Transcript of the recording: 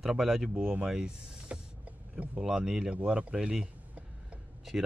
Trabalhar de boa, mas eu vou lá nele agora pra ele tirar.